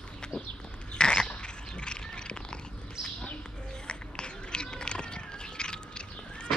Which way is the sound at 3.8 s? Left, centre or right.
Left.